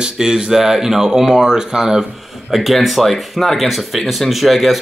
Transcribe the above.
Is that, you know, Omar is kind of against, like, not against the fitness industry, I guess,